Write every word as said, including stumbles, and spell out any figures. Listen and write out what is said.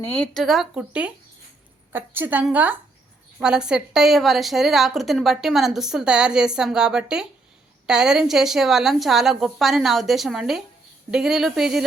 నీట్గా కుట్టి ఖచ్చితంగా వాళ్ళకి సెట్ అయ్యే వాళ్ళ శరీర ఆకృతిని బట్టి మనం దుస్తులు తయారు చేస్తాం కాబట్టి టైలరింగ్ చేసే వాళ్ళం చాలా గొప్ప అని నా ఉద్దేశం అండి. డిగ్రీలు, పీజీలు.